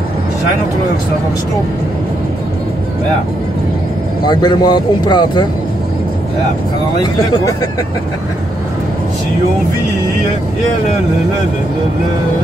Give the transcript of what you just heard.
Ze zijn al teleurgesteld dat ik stop. Maar ja. Maar ik ben hem al aan het ompraten. Ja, het gaat alleen niet lukken hoor. Sion 4.